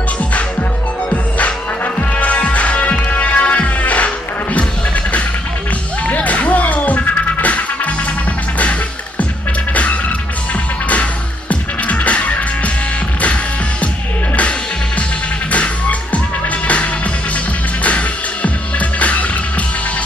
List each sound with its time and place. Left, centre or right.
2.0 s music: left
6.0 s music: left
10.9 s music: left
15.5 s music: left